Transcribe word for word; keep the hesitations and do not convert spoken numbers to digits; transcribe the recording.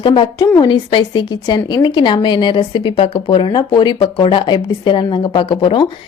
Welcome back to Moni Spicy Kitchen. இன்னைக்கு நாம என்ன ரெசிபி பார்க்க போறோம்னா, பூரி பக்கோடா எப்படி செய்யலாம்னு நாங்கள் பார்க்க போகிறோம்.